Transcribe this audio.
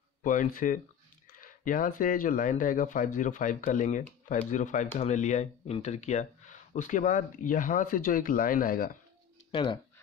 Point से यहाँ से जो लाइन रहेगा 505 का लेंगे, 505 का हमने लिया है, इंटर किया। उसके बाद यहाँ से जो एक लाइन आएगा, है ना,